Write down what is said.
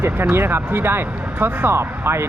7 คันนี้นะครับที่ได้ทดสอบไป